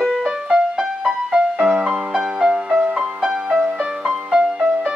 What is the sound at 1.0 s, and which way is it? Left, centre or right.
Music, right.